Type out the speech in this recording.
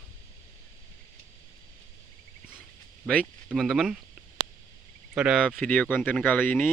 Baik teman-teman, pada video konten kali ini